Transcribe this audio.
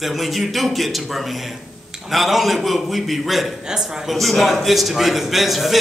That when you do get to Birmingham, not only will we be ready, That's right. but we want this to be the best.